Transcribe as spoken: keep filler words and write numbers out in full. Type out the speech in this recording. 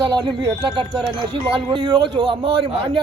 మీరు ఎట్లా కడతారు అనేసి వాళ్ళు కూడా ఈరోజు అమ్మవారి మాన్య.